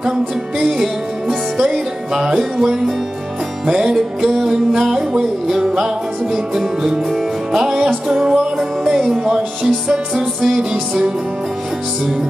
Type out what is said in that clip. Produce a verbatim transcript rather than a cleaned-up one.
Come to be in the state of Iowa. Met a girl in Iowa, her eyes are big and blue. I asked her what her name was, she said Sue City Sue. Sue.